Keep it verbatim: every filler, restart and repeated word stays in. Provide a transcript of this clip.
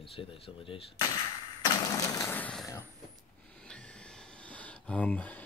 You can see those L E Ds now. Um,